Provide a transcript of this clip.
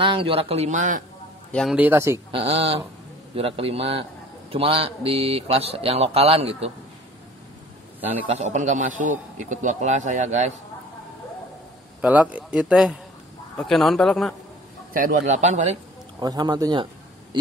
Juara kelima. Yang di Tasik. Heeh. Juara kelima. Cuma di kelas yang lokalan gitu. Yang di kelas open gak masuk, ikut dua kelas saya, guys. Pelek itu pakai naon pelek nak? Saya 28 paling. Oh, sama tuh nya.